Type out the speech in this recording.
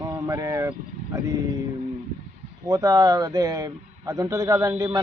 మరి అది పూత అదే అది ఉంటుంది కదండి.